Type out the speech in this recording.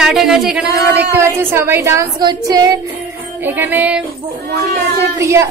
Start হয়ে গেছে। এখানে তোমরা দেখতে পাচ্ছ সবাই ডান্স করছে। এখানে মনি আছে, প্রিয়া।